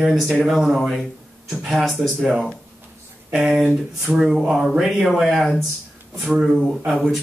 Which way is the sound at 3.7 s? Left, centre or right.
Centre.